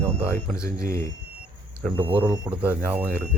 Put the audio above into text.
வந்து ஆய்வு பணி செஞ்சு 2 போர்வெல் கொடுத்த ஞாபகம் இருக்குது.